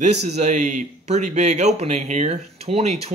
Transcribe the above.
This is a pretty big opening here. 2020.